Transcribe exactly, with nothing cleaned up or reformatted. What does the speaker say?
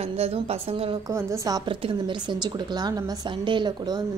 வந்ததும் பசங்களுக்கும் வந்து சாப்பிட்றதுக்கு இந்த மாதிரி செஞ்சு கொடுக்கலாம். நம்ம சண்டேயில் கூட இந்த